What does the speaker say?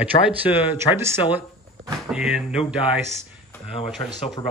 I tried to sell it and no dice. I tried to sell for about